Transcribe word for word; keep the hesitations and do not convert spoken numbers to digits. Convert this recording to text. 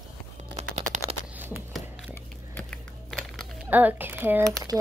Okay, let's get.